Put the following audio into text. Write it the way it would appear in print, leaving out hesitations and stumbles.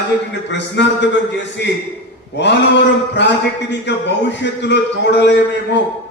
ప్రాజెక్టుని ప్రశ్నార్థకం చేసి పోలవరం ప్రాజెక్టుని ఇంకా భవిష్యత్తులో చూడలేమేమో.